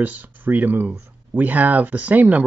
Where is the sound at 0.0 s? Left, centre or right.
Right.